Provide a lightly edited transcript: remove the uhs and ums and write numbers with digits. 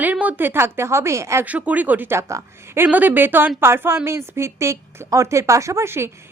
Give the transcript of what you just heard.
দলের মধ্যে থাকতে হবে 120 কোটি টাকা। এর মধ্যে বেতন, পারফরমেন্স ভিত্তিক অর্থের পাশাপাশি।